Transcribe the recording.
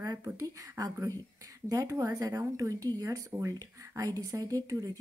প্রতি আগ্রহী। That was around 20 years old. I decided to.